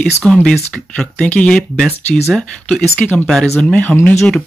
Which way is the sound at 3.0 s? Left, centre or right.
Left.